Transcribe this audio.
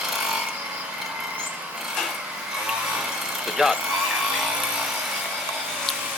สุดยอด